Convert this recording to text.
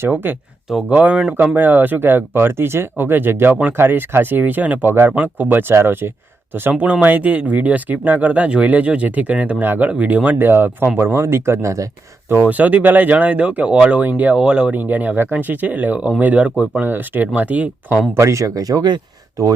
Okay, તો government company, શું કહેવાય, ભરતી છે. ઓકે, જગ્યાઓ પણ ખાસી એવી છે અને પગાર પણ ખૂબ જ સારો છે. તો સંપૂર્ણ માહિતી વિડીયો સ્કીપ ના કરતા જોઈ લેજો, જેથી કરીને તમને આગળ વિડીયોમાં ફોર્મ ભરવામાં દિક્કત ના થાય. તો સૌથી પહેલાં એ જણાવી દઉં કે ઓલ ઓવર ઇન્ડિયાની આ વેકન્સી છે, એટલે ઉમેદવાર કોઈપણ સ્ટેટમાંથી ફોર્મ ભરી શકે છે. ઓકે, તો.